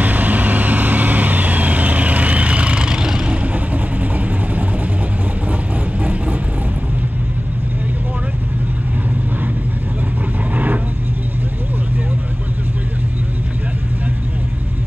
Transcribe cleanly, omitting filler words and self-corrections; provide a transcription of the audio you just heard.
Hey, good morning.